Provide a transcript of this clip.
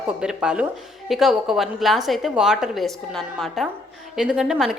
కొబ్బరి పాలు. ఇక ఒక 1 గ్లాస్ అయితే వాటర్ వేసుకున్నాను అనమాట. ఎందుకంటే మనకి